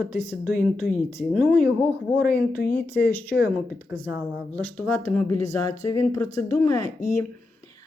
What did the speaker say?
До інтуїції. Ну, його хвора інтуїція, що йому підказала? Влаштувати мобілізацію. Він про це думає і.